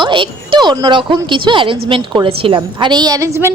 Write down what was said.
একটু অন্যরকম কিছু অ্যারেঞ্জমেন্ট করেছিলাম। আর এই অ্যারেঞ্জমেন্ট।